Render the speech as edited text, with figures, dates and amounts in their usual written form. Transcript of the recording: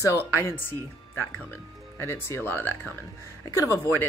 So I didn't see that coming. I didn't see a lot of that coming. I could have avoided.